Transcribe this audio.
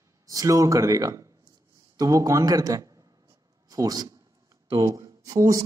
Slow कर देगा। तो वो कौन करता है? फोर्स। तो फोर्स।